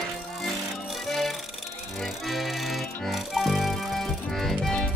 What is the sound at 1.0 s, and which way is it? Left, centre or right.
Music, centre.